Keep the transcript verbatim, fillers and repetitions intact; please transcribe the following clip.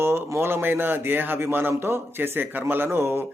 మూలమైన దేహాభిమానంతో చేసే కర్మలను.